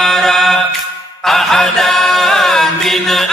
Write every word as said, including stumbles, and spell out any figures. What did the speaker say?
أحدا من.